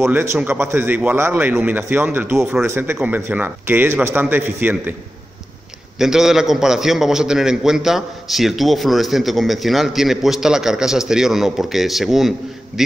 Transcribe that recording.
LED son capaces de igualar la iluminación del tubo fluorescente convencional, que es bastante eficiente. Dentro de la comparación vamos a tener en cuenta si el tubo fluorescente convencional tiene puesta la carcasa exterior o no, porque según